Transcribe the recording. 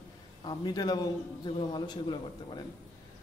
Middle এবং যেগুলো ভালো সেগুলো করতে পারেন।